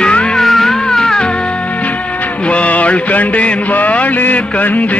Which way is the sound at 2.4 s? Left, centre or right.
Left.